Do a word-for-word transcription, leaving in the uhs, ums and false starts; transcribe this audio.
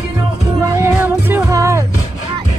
I am too hot.